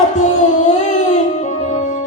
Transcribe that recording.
ते.